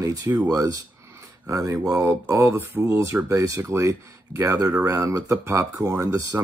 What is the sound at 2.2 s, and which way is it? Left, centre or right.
Speech, right.